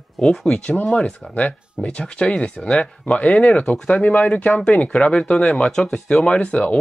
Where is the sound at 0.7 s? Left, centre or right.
Left.